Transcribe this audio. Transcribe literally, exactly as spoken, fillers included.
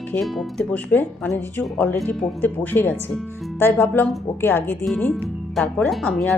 খেয়ে পড়তে বসবে, মানে রিজু অলরেডি পড়তে বসে গেছে, তাই ভাবলাম ওকে আগে দিয়ে নিই, তারপরে আমি আর।